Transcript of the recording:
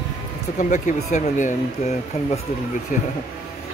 I have to come back here with family and canvas a little bit here.